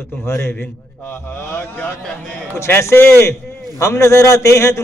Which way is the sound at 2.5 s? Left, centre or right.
Left.